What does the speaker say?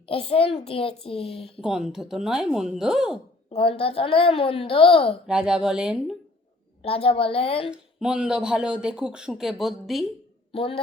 Essence দিয়েছি। গন্ধ তো নয় মন্দ। গন্ধ তো নয় মন্দ। রাজা বলেন, রাজা বলেন, মন্দ ভালো দেখুক শুঁকে বদ্যি। মন্দ।